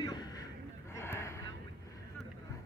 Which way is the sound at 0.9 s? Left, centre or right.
Centre.